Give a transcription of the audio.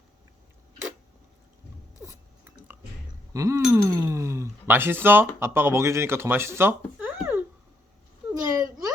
맛있어? 아빠가 먹여주니까 더 맛있어? 네.